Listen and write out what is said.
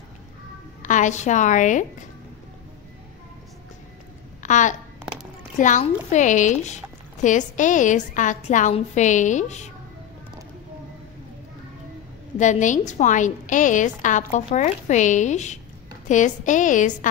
A shark. A clownfish. This is a clownfish. The next one is a pufferfish. This is